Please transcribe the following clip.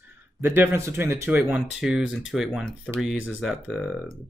The difference between the 2812s and 2813s is that the